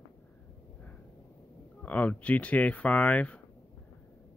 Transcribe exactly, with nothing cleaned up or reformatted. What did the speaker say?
Of G T A five.